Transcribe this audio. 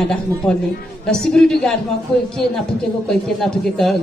राख्नुपर्ने र सिक्युरिटी गार्डमा कोही के नपुगेको, कोही के नपुगेको।